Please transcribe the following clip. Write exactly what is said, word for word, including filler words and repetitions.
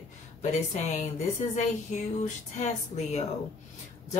But it's saying this is a huge test, Leo.